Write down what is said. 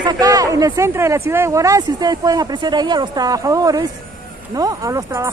Acá en el centro de la ciudad de Huaraz, si ustedes pueden apreciar ahí a los trabajadores, ¿no? A los trabajadores.